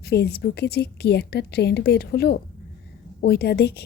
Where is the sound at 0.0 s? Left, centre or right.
Left.